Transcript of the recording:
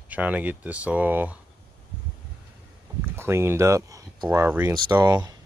Trying to get this all cleaned up before I reinstall.